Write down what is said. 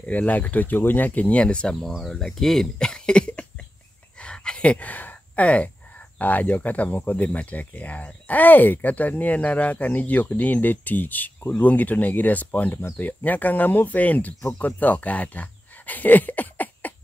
Lak to chogo nyaka inyien samoro, lakini jokata moko dhi matek yaye. Kata ni en haraka ni ji ok nind e tich, koluongi to onego i respond mapiyo. Nyaka ng'ama ofaint pok otho kata.